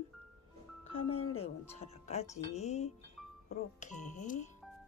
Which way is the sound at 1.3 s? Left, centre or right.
Centre.